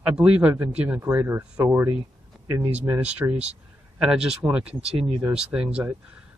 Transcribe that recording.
I believe I've been given greater authority in these ministries, and I just want to continue those things.